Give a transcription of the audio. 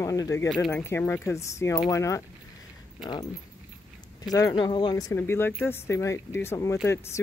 Wanted to get it on camera because, you know, why not? Because I don't know how long it's going to be like this. They might do something with it soon.